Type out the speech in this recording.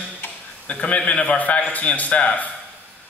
The commitment of our faculty and staff.